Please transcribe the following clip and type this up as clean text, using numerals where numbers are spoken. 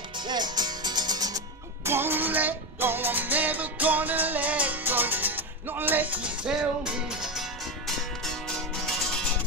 Yeah. I won't let go, I'm never gonna let go. Not unless you tell me.